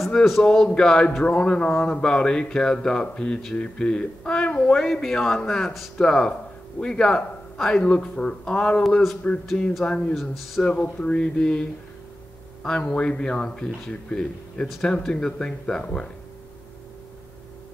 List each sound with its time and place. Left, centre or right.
0.1 s speech: centre
10.3 s speech: centre
10.8 s speech: centre
12.6 s speech: centre